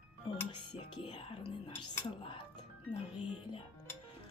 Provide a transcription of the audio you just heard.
Ось який гарний наш салат на вигляд.